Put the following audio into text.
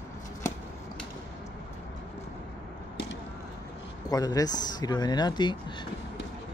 4-3, sirve Benenati.